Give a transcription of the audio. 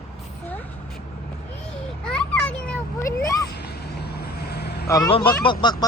Arvan bak bak bak bak.